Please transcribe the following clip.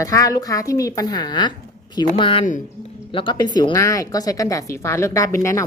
แต่ถ้าลูกค้าที่มีปัญหาผิวมัน แล้วก็เป็นสิวง่ายก็ใช้กันแดดสีฟ้าเลือกได้เป็นแนะนำ